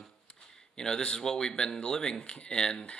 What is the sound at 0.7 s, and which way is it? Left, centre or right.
Speech, centre.